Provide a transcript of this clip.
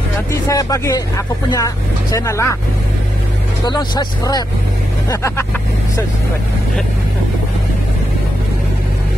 Nanti saya bagi aku punya channel lah. Tolong subscribe. Subscribe.